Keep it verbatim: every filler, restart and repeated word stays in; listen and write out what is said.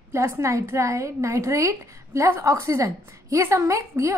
Plus nitrite nitrate plus oxygen, ये सब में ये।